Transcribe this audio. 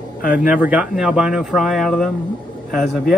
I've never gotten albino fry out of them as of yet.